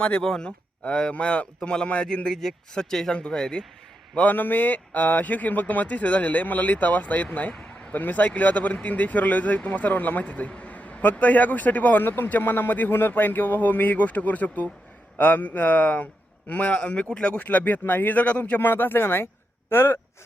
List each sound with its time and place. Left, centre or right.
0.2 s speech: centre
0.9 s speech: left
4.3 s speech: left
7.5 s a sound: centre
7.9 s speech: left
12.0 s speech: left
18.6 s speech: left